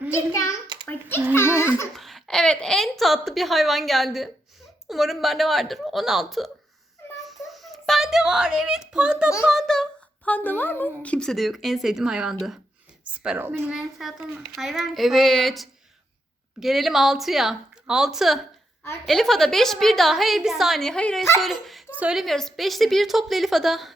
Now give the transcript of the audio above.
Evet, en tatlı bir hayvan geldi. Umarım bende vardır. 16. Bende var, evet, panda panda. Panda var mı? Kimse de yok. En sevdiğim hayvandı. Süper oldu. Benim en sevdiğim hayvan. Evet. Gelelim 6'ya. 6. Elif Ada 5 1 daha. Hayır, bir saniye. Hayır hayır, söylemiyoruz. 5'te 1 topla Elif Ada.